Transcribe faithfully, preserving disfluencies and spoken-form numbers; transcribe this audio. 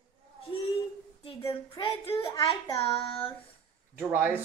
He didn't pray to idols. Darius.